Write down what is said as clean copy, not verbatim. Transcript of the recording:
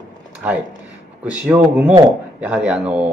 はい。福祉用具も、やはり